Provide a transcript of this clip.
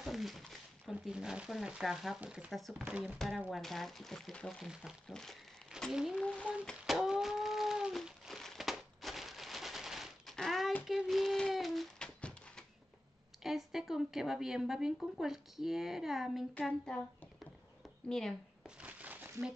Continuar con la caja porque está súper bien para guardar y que esté todo compacto. Vienen un montón. ¡Ay, qué bien! Este con qué va bien, va bien con cualquiera, me encanta. Miren, me